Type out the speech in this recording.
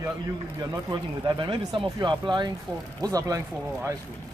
You are not working with that, but maybe some of you are applying for, who's applying for high school?